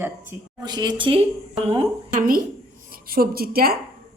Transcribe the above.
যাচ্ছি। বসিয়েছি আমি সবজিটা।